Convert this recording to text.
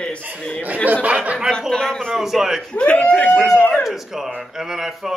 Theme. I pulled up and I was like, where's Arch's car? And then I felt.